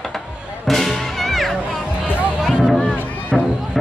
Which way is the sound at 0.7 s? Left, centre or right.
Centre.